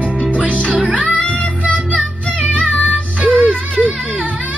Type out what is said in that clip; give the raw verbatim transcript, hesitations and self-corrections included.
We shall rise above the ashes. Who's Kiki?